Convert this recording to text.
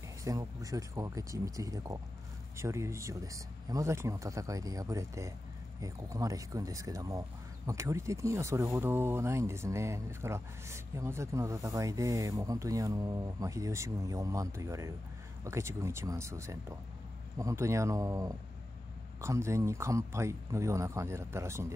戦国武将紀行明智光秀公勝竜寺城です。山崎の戦いで敗れて、ここまで引くんですけども、距離的にはそれほどないんですね。ですから山崎の戦いでもう本当に秀吉軍4万と言われる明智軍1万数千と、もう本当に完全に完敗のような感じだったらしいんです。